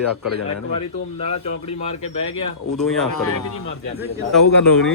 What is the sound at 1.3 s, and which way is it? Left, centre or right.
Speech, centre.